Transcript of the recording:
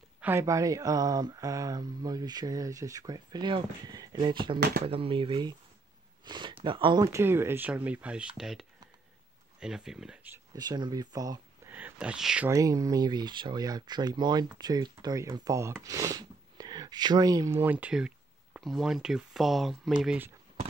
Hi buddy, I'm going to show you this quick video, and it's gonna be for the movie. Now, I want to is gonna be posted in a few minutes. It's gonna be for the Scream movie. So we have Scream 1, 2, 3, and 4. Scream 1, 2, 1, 2, 4 movies.